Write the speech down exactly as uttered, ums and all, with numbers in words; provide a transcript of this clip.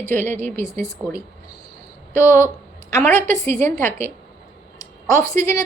জুয়েলারির business করি। তো আমারও একটা সিজন থাকে, অফ সিজনে।